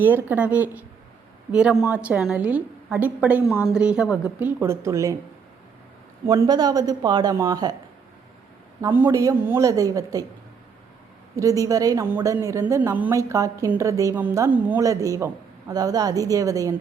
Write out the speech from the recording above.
ஏற்கனவே வீரம்மா சேனலில் அடிப்படை மாந்திரீக வகுப்பில் கொடுத்துள்ளேன். ஒன்பதாவது பாடமாக நம்முடைய மூல தெய்வத்தை இறுதி வரை நம்முடன் இருந்து நம்மை காக்கின்ற தெய்வம்தான் மூல தெய்வம், அதாவது அதிதேவதை என்று.